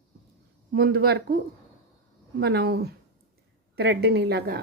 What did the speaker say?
ముందు వరకు మనం థ్రెడ్ని ఇలాగా.